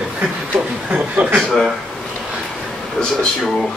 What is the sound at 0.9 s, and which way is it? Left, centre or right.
Speech, right.